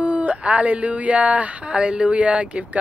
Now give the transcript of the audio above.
Hallelujah, hallelujah. Give God.